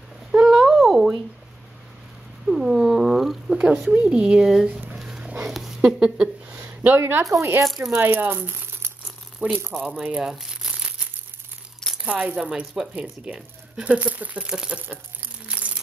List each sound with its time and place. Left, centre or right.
0.5 s a sound: centre
2.4 s cat: centre
3.5 s speech: right; by 4.6 s centre
5.0 s a sound: centre
5.8 s speech: centre
6.5 s a sound: right
7.0 s speech: right
7.6 s speech: centre
8.0 s speech: right
10.2 s crumpling: centre
12.1 s speech: right
12.9 s speech: right
14.4 s speech: centre
15.4 s a sound: right